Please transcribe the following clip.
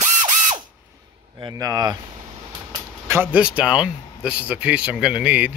And cut this down. This is the piece I'm going to need.